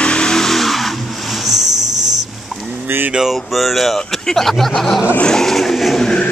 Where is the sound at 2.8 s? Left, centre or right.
Right.